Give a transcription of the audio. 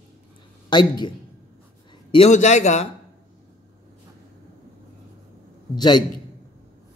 अज्ञ, ये हो जाएगा जज्ञ।